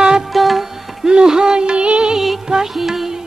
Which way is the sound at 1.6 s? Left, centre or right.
Right.